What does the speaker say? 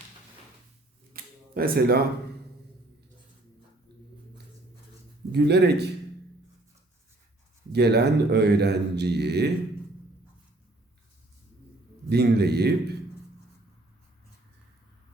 Mesela gülerek gelen öğrenciyi dinleyip.